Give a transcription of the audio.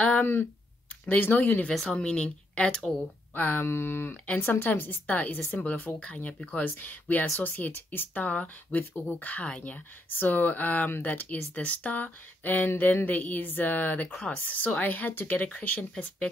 There is no universal meaning at all. And sometimes star is a symbol of ukukhanya because we associate star with ukukhanya. So that is the star. And then there is the cross. So I had to get a Christian perspective.